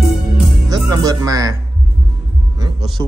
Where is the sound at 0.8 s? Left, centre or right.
Centre.